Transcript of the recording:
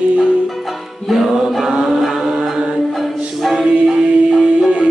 You're my sweet.